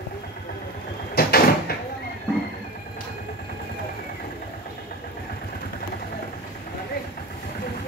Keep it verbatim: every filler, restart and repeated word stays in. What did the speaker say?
(no speech)